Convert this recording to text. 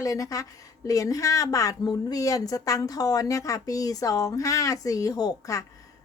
เลยนะคะ เหรียญ5 บาทหมุนเวียนสตังค์ทอนเนี่ยค่ะ ปี 2546 ค่ะ